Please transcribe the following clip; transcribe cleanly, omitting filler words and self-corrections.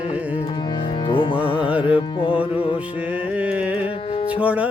তোমার পরশে ছড়া।